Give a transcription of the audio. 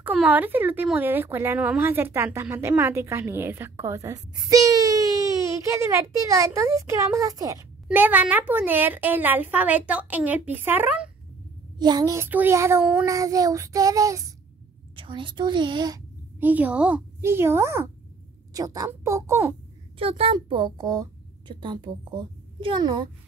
Como ahora es el último día de escuela, no vamos a hacer tantas matemáticas ni esas cosas. ¡Sí! ¡Qué divertido! Entonces, ¿qué vamos a hacer? Me van a poner el alfabeto en el pizarrón. ¿Ya han estudiado una de ustedes? Yo no estudié. Ni yo, ni yo. Yo tampoco. Yo tampoco. Yo tampoco. Yo no.